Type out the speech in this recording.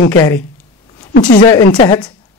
كاره. انتهت.